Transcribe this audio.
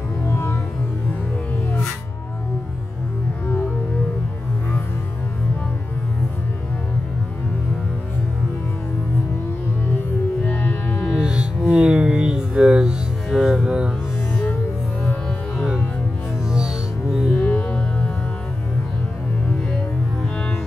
Już nie widać teraz. Praktycznie.